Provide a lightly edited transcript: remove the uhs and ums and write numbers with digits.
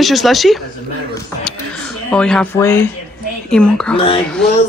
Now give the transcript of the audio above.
Is your slushy? Oh, halfway. Emo girl.